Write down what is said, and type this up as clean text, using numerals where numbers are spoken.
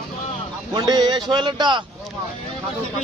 কোনটি? এ সোহেলেরটা।